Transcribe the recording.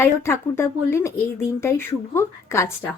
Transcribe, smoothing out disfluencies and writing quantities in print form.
তাই ওর ঠাকুরদা বললেন এই দিনটাই শুভ, কাজটা।